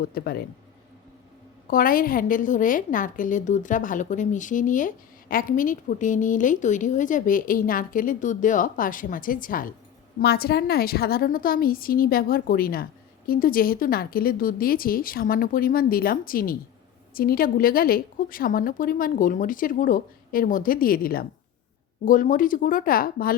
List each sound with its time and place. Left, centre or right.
0.0 s a woman's voice: left
1.6 s a woman's voice: left